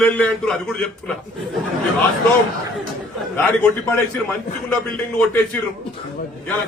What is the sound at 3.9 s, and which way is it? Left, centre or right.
A man's voice, centre.